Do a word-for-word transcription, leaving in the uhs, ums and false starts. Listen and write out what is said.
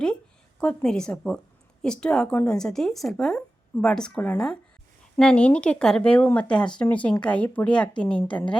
ಕೊತ್ತಂಬರಿ ಸೊಪ್ಪು ಇಷ್ಟು ಹಾಕ್ಕೊಂಡು ಒಂದು ಸತಿ ಸ್ವಲ್ಪ ಬಾಡಿಸ್ಕೊಳ್ಳೋಣ. ನಾನು ಏನಕ್ಕೆ ಕರಿಬೇವು ಮತ್ತು ಹಸಿಮೆಣ್ಸಿನ್ಕಾಯಿ ಪುಡಿ ಹಾಕ್ತೀನಿ ಅಂತಂದರೆ.